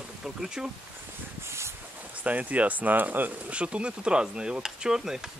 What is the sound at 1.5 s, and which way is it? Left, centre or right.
Wind, right.